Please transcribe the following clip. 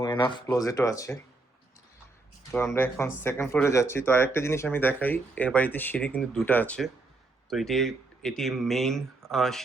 Enough ক্লোজেটও আছে। তো আমরা এখন সেকেন্ড ফ্লোরে যাচ্ছি। তো আরেকটা জিনিস আমি দেখাই, এ বাড়িতে সিঁড়ি কিন্তু দুটো আছে। তো এটি মেইন।